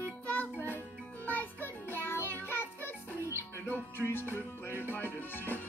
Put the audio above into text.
It felt right. Mice could meow, cats could squeak, and oak trees could play hide and seek.